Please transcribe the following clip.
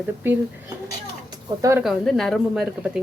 இது கொத்தவரக்காய் வந்து நரம்பு மாதிரி இருக்குது பார்த்தீங்களா.